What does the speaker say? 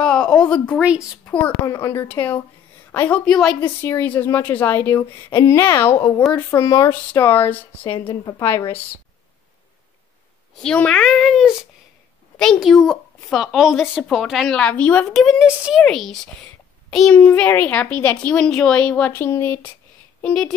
All the great support on Undertale. I hope you like this series as much as I do. And now, a word from our stars, Sans and Papyrus. Humans! Thank you for all the support and love you have given this series. I am very happy that you enjoy watching it, and it